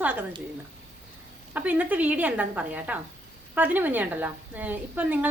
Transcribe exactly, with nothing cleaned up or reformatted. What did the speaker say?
സ്വാഗതം ചെയ്യുന്നു. അപ്പോൾ ഇന്നത്തെ വീഡിയോ എന്താണെന്ന് പറയാം കേട്ടോ. അപ്പോൾ അതിന് മുന്നേ ഉണ്ടല്ലോ, ഇപ്പം നിങ്ങൾ.